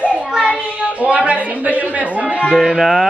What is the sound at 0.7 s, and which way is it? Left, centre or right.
Speech, right.